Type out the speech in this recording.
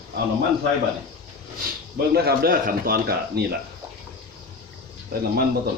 เอาน้ำมันใส่บัดนี้ เบิ่งนะครับเด้อ ขั้นตอนกะนี่ล่ะ ใส่น้ำมันบ่ต้อง